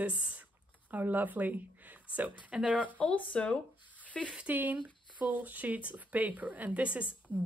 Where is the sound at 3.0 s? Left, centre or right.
Left.